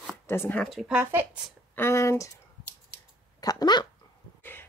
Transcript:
Doesn't have to be perfect, and cut them out.